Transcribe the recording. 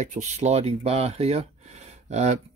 Actual sliding bar here.